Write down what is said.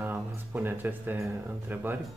Vă spune aceste întrebări.